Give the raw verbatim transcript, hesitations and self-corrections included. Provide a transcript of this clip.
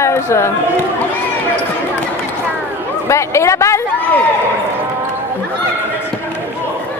Ben, et la balle?